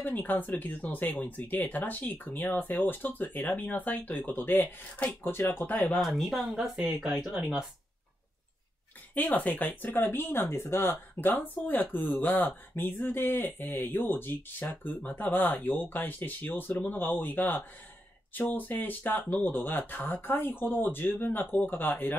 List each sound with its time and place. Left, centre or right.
0.0 s speech: left
5.7 s speech: left
5.9 s speech: centre
9.1 s speech: left
9.9 s speech: left